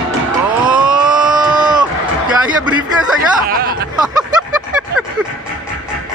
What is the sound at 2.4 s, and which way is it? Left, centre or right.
Speech, centre.